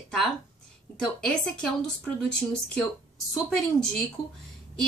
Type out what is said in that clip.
Tá? Então, esse aqui é um dos produtinhos que eu super indico. E